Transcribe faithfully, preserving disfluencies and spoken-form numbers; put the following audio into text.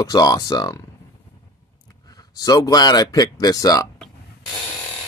Looks awesome. So glad I picked this up.